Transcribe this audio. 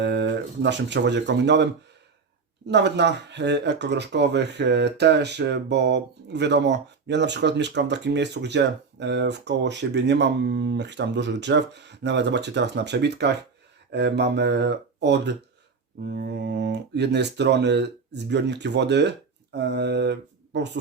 W naszym przewodzie kominowym. Nawet na ekogroszkowych też, bo wiadomo, ja na przykład mieszkam w takim miejscu, gdzie wkoło siebie nie mam jakichś tam dużych drzew. Nawet zobaczcie teraz na przebitkach, mamy od jednej strony zbiorniki wody, po prostu.